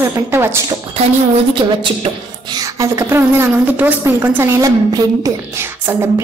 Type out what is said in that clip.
பண்ணிட்டு வச்சுட்டோம், தனியாக ஒதுக்கி வச்சுட்டோம். அதுக்கப்புறம் வந்து நாங்கள் வந்து டோஸ்ட் பண்ணிக்கோன்னு சொன்னேன்ல ப்ரெட்டு. ஸோ அந்த